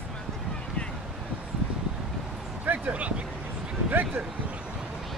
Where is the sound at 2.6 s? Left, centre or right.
Right.